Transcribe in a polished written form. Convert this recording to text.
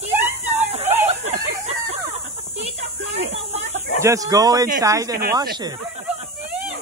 Just go inside and wash it.